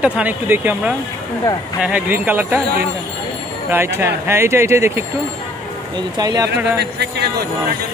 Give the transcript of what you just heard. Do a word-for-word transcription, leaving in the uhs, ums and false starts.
একটা থান একটু দেখি আমরা। হ্যাঁ হ্যাঁ, গ্রিন কালারটা, গ্রিন, রাইট। হ্যাঁ হ্যাঁ, এটা এটাই দেখি একটু। এই যে চাইলে আপনারা।